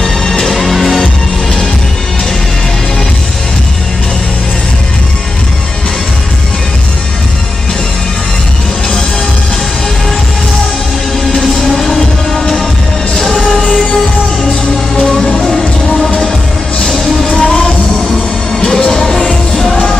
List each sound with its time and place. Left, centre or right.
0.0 s music: centre
11.3 s music: centre
15.0 s music: centre
16.0 s music: left
16.8 s music: centre
17.3 s music: left